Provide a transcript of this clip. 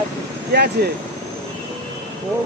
কি আছে? ও।